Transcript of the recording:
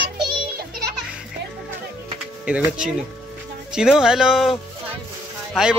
ये देखो चीनू, चीनू हेलो, हाय।